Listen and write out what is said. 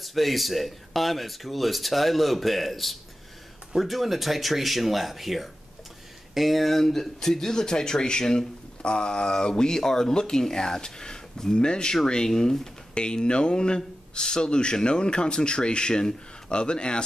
Let's face it, I'm as cool as Tai Lopez. We're doing a titration lab here. And to do the titration, we are looking at measuring a known solution, known concentration of an acid.